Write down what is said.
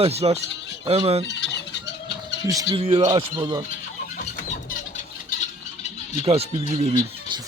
Arkadaşlar, hemen hiçbir yere açmadan birkaç bilgi vereyim.